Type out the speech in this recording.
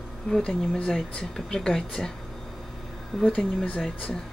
Вот они, мы зайцы, попрыгайцы. Вот они, мы зайцы.